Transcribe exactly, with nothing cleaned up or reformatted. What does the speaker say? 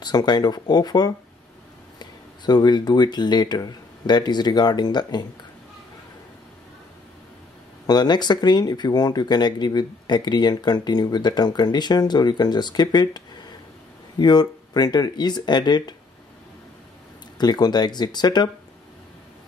Some kind of offer, so we'll do it later. That is regarding the ink. On the next screen, if you want, you can agree with agree and continue with the term conditions, or you can just skip it. Your printer is added. Click on the exit setup.